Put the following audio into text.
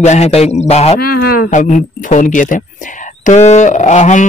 गए हैं कहीं बाहर। हाँ। अब फोन किए थे तो हम।